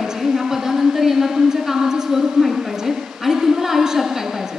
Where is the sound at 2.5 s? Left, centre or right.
Centre.